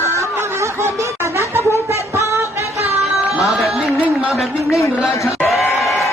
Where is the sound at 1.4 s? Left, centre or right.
Right.